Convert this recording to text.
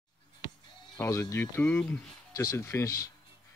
How's it, YouTube? Just finished.